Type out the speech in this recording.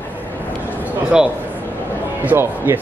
It's off. It's off. Yes.